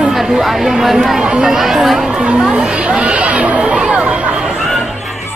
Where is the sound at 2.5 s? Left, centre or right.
Centre.